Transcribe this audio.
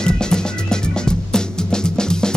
(no speech)